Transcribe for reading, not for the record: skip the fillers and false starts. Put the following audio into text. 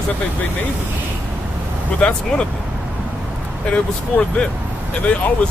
That they named it, but that's one of them. And it was for them. And they always